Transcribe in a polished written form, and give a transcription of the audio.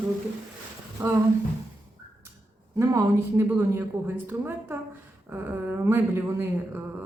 Нема у них не було ніякого інструмента. Меблі вони.